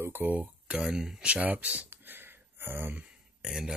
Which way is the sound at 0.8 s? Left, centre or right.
Centre.